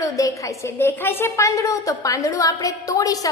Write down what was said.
દેખાય છે. દેખાય છે પાંદડું? તો પાંદડું આપણે તોડી.